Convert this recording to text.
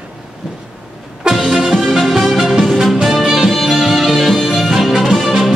(no speech)